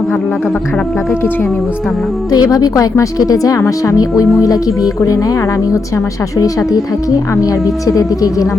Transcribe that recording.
ভালো লাগা বা খারাপ লাগা কিছুই আমি বুঝতাম না। তো এভাবেই কয়েক মাস কেটে যায়। আমার স্বামী ওই মহিলাকে বিয়ে করে নেয়, আর আমি হচ্ছে আমার শাশুড়ির সাথেই থাকি। আমি আর বিচ্ছেদের দিকে গেলাম।